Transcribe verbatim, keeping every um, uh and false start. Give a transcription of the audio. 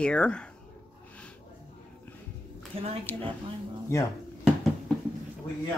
Here. Can I get up my room? Yeah. We, yeah.